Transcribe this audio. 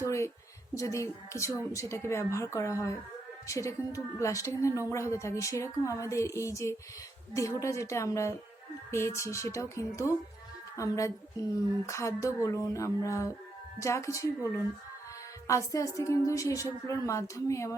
যদি কিছু সেটাকে ব্যবহার করা হয়, সেটা কিন্তু গ্লাসটা কিন্তু নোংরা হতে থাকে। সেরকম আমাদের এই যে দেহটা যেটা আমরা পেয়েছি, সেটাও কিন্তু আমরা খাদ্য বলুন, আমরা যা কিছুই বলুন, আস্তে আস্তে কিন্তু সেই সবগুলোর মাধ্যমে।